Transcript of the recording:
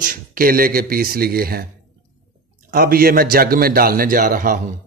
केले के पीस लिए हैं। अब ये मैं जग में डालने जा रहा हूँ।